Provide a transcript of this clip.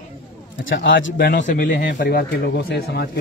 अच्छा, आज बहनों से मिले हैं, परिवार के लोगों से, समाज के।